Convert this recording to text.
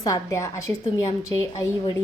साथ द्या. असेच तुम्ही आमचे आई वडील.